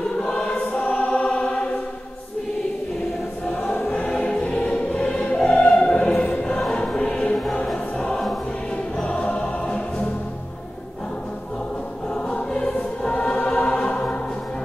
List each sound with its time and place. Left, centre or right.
0.0 s choir: centre
4.1 s music: centre
6.4 s choir: centre
9.0 s music: left
12.4 s choir: centre